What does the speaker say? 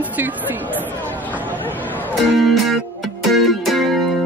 Two seats.